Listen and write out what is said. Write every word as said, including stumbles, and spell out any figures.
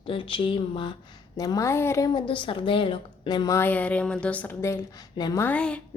Очима. Немає рими до сардельок, немає рими до сардельок, немає.